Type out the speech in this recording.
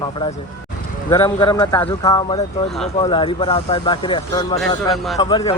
ફાફડા છે. ગરમ ગરમ ને તાજું ખાવા મળે તો જ લોકો લારી પર આવતા હોય, બાકી રેસ્ટોરન્ટમાં રેસ્ટોરન્ટમાં. ખબર છે.